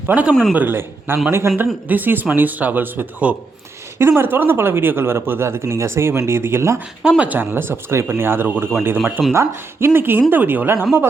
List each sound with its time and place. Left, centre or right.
0.1 s speech: right
1.9 s speech: right
3.9 s speech: right
7.2 s speech: right